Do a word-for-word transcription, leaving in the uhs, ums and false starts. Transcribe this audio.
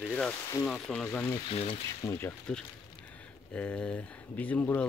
Artık bundan sonra zannetmiyorum çıkmayacaktır. Ee, bizim buralar.